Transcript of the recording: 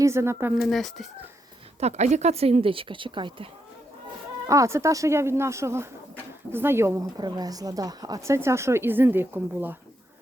Лізе, напевне, нестись. Так, а яка це індичка? Чекайте. А, це та, що я від нашого знайомого привезла, да. А це ця, що із індиком була.